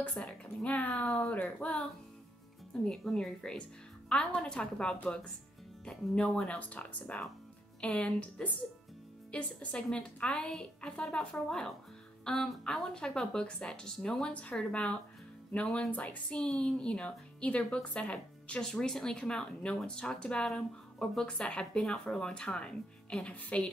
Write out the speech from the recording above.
Books that are coming out, or well, let me rephrase. I want to talk about books that no one else talks about. And this is a segment I've thought about for a while. I want to talk about books that just no one's heard about, no one's like seen, you know, either books that have just recently come out and no one's talked about them, or books that have been out for a long time and have faded.